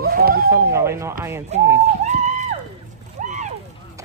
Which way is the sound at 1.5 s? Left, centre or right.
Centre.